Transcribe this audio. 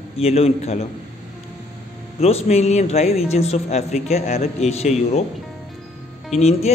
Yellow in color. Grows mainly in dry regions of Africa, Arab, Asia, Europe. In India,